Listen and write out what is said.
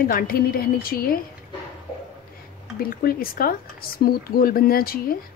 गांठें नहीं रहनी चाहिए, बिल्कुल इसका स्मूथ गोल बनना चाहिए।